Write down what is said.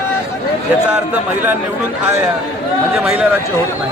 याचा अर्थ महिला निवडून आल्या म्हणजे महिला राज्य होत नाही.